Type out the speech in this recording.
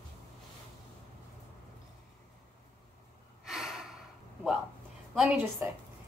Well, let me just say,